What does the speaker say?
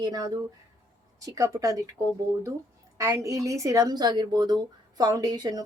ಏನಾದರೂ ಚಿಕ್ಕ ಪುಟ್ಟದು ಇಟ್ಕೋಬೋದು. ಆ್ಯಂಡ್ ಇಲ್ಲಿ ಸಿರಮ್ಸ್ ಆಗಿರ್ಬೋದು, ಫೌಂಡೇಶನ್ನು.